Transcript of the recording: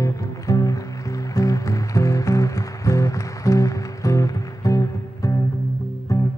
(no speech)